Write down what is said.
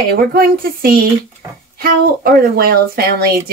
Okay, we're going to see how are the Wales family